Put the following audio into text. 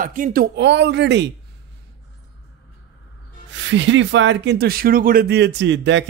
কিন্তু already free fire কিন্তু শুরু করে দিয়েছি। দেখেন।